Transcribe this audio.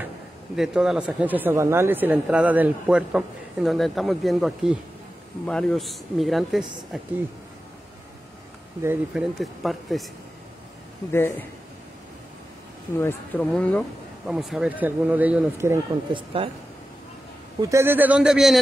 De todas las agencias aduanales y la entrada del puerto, en donde estamos viendo aquí varios migrantes aquí de diferentes partes de nuestro mundo. Vamos a ver si alguno de ellos nos quieren contestar. ¿Ustedes de dónde vienen?